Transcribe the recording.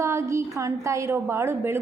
ಆಗಿ ಕಾಣ್ತಾ ಇರೋ ಬಾಳು.